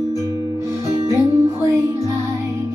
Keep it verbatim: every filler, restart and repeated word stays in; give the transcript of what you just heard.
人会来。